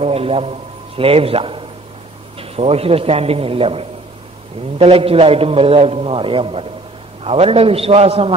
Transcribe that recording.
എല്ലാം സ്ലേവ്സാണ്, social standing ഇല്ല അവർ. ഇന്റലക്ച്വലായിട്ടും വലുതായിട്ടൊന്നും അറിയാൻ പാടില്ല. അവരുടെ വിശ്വാസം.